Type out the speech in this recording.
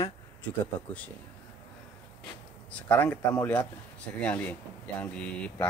Juga bagus ya. Sekarang kita mau lihat sekring yang di belakang.